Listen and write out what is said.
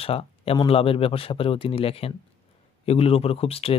এমন লাভের ব্যাপার স্যাপারেও তিনি লেখেন। এগুলোর উপরে খুব স্ট্রেস।